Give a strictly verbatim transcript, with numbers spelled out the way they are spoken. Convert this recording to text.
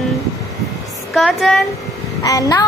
Curtain. And now.